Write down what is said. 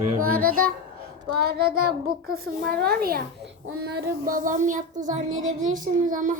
Bu arada bu kısımlar var ya, onları babam yaptı zannedebilirsiniz ama.